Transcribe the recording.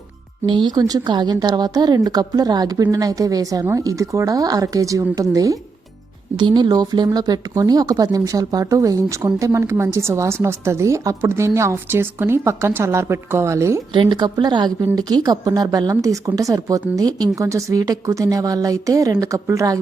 నెయ్యి కొంచెం కాగిన తర్వాత 2 కప్పుల రాగి పిండిని అయితే వేసాను. ఇది కూడా అర కేజీ ఉంటుంది. దీన్ని లో ఫ్లేమ్లో పెట్టుకుని ఒక 10 నిమిషాల పాటు వేయించుకుంటే మనకి మంచి సువాసన వస్తుంది. అప్పుడు దీన్ని ఆఫ్ చేసుకుని పక్కన చల్లారి పెట్టుకోవాలి. 2 కప్పుల రాగి పిండికి కప్పున్నర బెల్లం తీసుకుంటే సరిపోతుంది. ఇంకొంచెం స్వీట్ ఎక్కువ తినే వాళ్ళైతే 2 కప్పుల రాగి